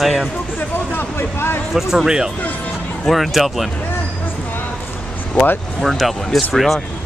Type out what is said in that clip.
I am. But for real, we're in Dublin. What? We're in Dublin. Yes, we are.